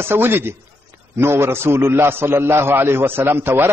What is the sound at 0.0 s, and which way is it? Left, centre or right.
A man's voice, right.